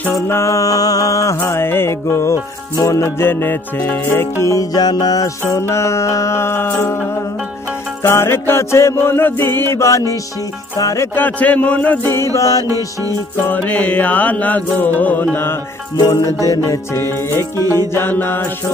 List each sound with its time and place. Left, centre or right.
0.3 s music: left
1.5 s music: left
4.7 s music: left
5.5 s music: left
11.1 s music: left
12.4 s music: left
12.6 s music: right
13.5 s music: centre
16.0 s music: left
16.9 s music: left